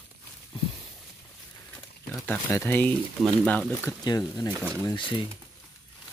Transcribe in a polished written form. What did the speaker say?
Đó tặc lại thấy mình bao đất hết trơn, cái này còn nguyên si.